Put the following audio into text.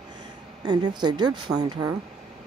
And if they did find her,